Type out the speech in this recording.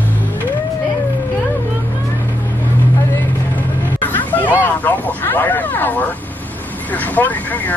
Let's go, Blonde, almost white in color. She's 42 years.